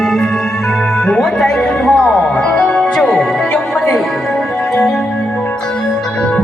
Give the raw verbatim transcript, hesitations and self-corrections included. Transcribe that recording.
หัวใจขึ้นหอดโจยมมณี